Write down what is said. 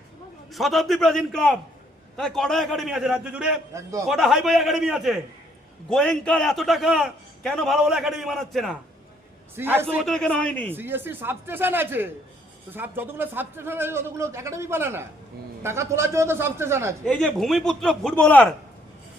শতাব্দী প্রাচীন ক্লাব, তাই কটা একাডেমি আছে রাজ্য জুড়ে? কটা hi fi academy আছে? গোয়েঙ্কার এত টাকা কেন ভালো ভালো একাডেমি বানাচ্ছে না? 100 বছরে কেন হয়নি? সিএসসি সাবস্টেশন আছে, তো যতগুলো সাবস্টেশন আছে ততগুলো একাডেমি বানানা, টাকা তোলার জন্য তো সাবস্টেশন আছে। এই যে ভূমিপুত্র ফুটবলার।